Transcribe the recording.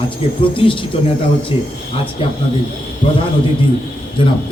আজকে প্রতিষ্ঠিত নেতা হচ্ছে আজকে আপনাদের প্রধান অতিথি জনাব।